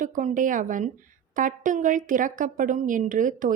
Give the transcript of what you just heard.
கொண்டே அவன், தட்டுங்கள் திறக்கப்படும் என்று.